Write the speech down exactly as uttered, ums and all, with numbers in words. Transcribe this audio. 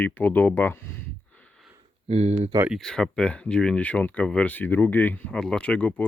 Podoba ta X H P dziewięćdziesiąt w wersji drugiej. A dlaczego?